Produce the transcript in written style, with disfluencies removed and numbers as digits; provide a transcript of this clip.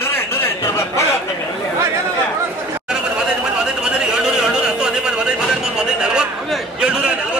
800 800 ರೂಪಾಯಿ. 15 15 15 700 710 15 15 15 15 40 740.